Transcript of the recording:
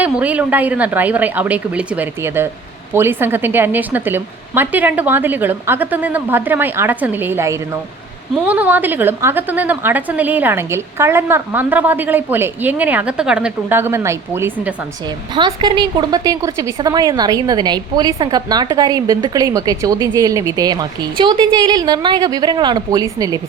മുറിയിലുണ്ടായിരുന്ന ഡ്രൈവറെ അവിടേക്ക് വിളിച്ചു വരുത്തിയത്. പോലീസ് സംഘത്തിന്റെ അന്വേഷണത്തിലും മറ്റു രണ്ട് വാതിലുകളും അകത്തുനിന്നും ഭദ്രമായി അടച്ച നിലയിലായിരുന്നു. മൂന്ന് വാതിലുകളും അകത്തുനിന്നും അടച്ച നിലയിലാണെങ്കിൽ കള്ളന്മാർ മന്ത്രവാദികളെ പോലെ എങ്ങനെ അകത്ത് കടന്നിട്ടുണ്ടാകുമെന്നായി പോലീസിന്റെ സംശയം. ഭാസ്കരനെയും കുടുംബത്തെയും കുറിച്ച് വിശദമായി എന്നറിയുന്നതിനായി പോലീസ് സംഘം നാട്ടുകാരെയും ബന്ധുക്കളെയും ഒക്കെ ചോദ്യം ചെയ്യലിന് വിധേയമാക്കി. ചോദ്യം ചെയ്യലിൽ നിർണായക വിവരങ്ങളാണ് പോലീസിന് ലഭിച്ചത്.